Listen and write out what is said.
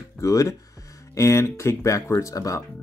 Good. And kick backwards about